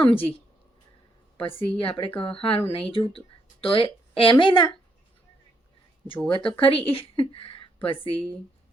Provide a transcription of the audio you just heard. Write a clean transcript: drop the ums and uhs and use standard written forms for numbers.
સમજી. પછી આપણે કહો, સારું, નહીં જોતું તો એમે ના જોવે તો ખરી. પછી.